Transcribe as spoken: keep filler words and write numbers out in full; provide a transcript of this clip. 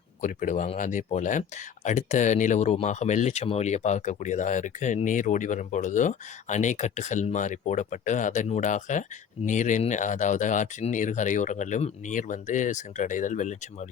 குறிப்பிடுவாங்க. அதே போல் அடுத்த நில உருவமாக வெள்ளைச்சமவெளியை பார்க்கக்கூடியதாக இருக்குது. நீர் ஓடி வரும் பொழுது அணைக்கட்டுகள் மாதிரி போடப்பட்டு அதனூடாக நீரின், அதாவது ஆற்றின் இரு கரையோரங்களிலும் நீர் வந்து சென்றடைதல் வெள்ளைச்சமவெளி.